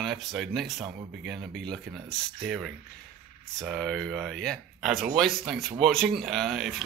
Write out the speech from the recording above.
Episode next time we'll be going to be looking at steering. So yeah, as always, thanks for watching. If you